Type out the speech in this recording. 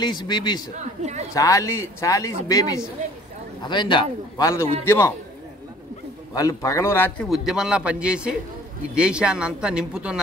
బీబీస్, Chalisa babies, అర్థమైందా? వాళ్ళది ఉద్యమం. వాళ్ళు పగలు రాత్రి ఉద్యమంలా పనిచేసి ఈ దేశాన్ని అంతా నింపుతున్నారు.